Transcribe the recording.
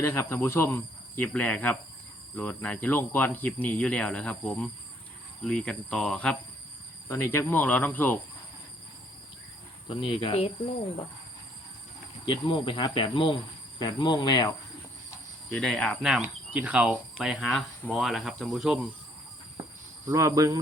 เด้อครับท่านผู้ชมคลิปแรกครับ โหลดน่าจะลงก่อนคลิปนี้อยู่แล้วแหละครับ ผม ลุยกันต่อครับ ตอนนี้จักโมงแล้วน้ำโชค ตอนนี้ก็ 7 โมงบ่ 7 โมงไปหา8 โมง8 โมงแล้วจะได้อาบน้ำกินข้าวไปหาหมอแล้วครับท่านผู้ชม รอเบิ้ง